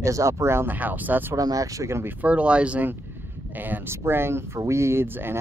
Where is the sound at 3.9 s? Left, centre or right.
Right.